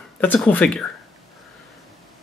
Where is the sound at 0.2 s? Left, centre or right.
Centre.